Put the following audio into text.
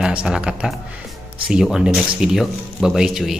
Salah kata. See you on the next video. Bye bye cuy.